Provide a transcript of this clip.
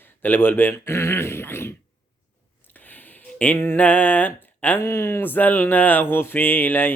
তাহলে বলবেন ইন্না আনজালনাহু ফি।